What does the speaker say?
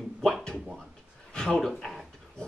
What to want, how to act,